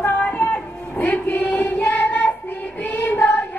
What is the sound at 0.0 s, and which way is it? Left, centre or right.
Child singing, left.